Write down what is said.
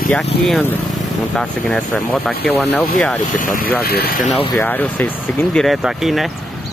E aqui, onde tá seguindo essa moto, aqui é o anel viário, pessoal, do Juazeiro. Esse anel viário, vocês seguindo direto aqui, né?